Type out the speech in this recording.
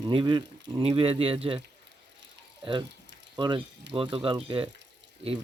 নিভিয়ে দিয়েছে। এরপরে গতকালকে এই।